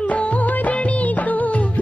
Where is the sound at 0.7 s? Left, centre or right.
Left.